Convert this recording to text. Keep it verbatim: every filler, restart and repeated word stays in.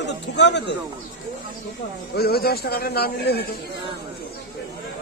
ওই ওই দশ টাকাটা না নিলে হতো।